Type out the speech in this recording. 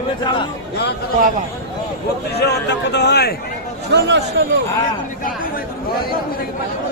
32-এর অর্ধেক কত হয়? 16, 16।